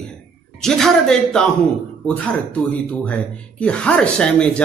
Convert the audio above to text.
है। जिधर देखता हूं उधर तू ही तू है, कि हर शय में।